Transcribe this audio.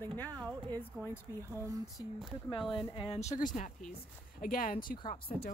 Now is going to be home to cucamelon and sugar snap peas. Again, two crops that don't